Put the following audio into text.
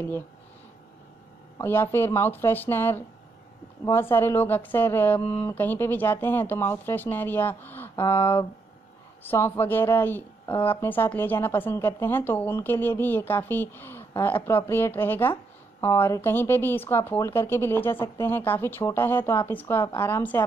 लिए। और या फिर माउथ फ्रेशनर, बहुत सारे लोग अक्सर कहीं पे भी जाते हैं तो माउथ फ्रेशनर या सौंफ वगैरह अपने साथ ले जाना पसंद करते हैं, तो उनके लिए भी ये काफ़ी अप्रोप्रिएट रहेगा। और कहीं पे भी इसको आप होल्ड करके भी ले जा सकते हैं। काफ़ी छोटा है तो आप इसको आराम से।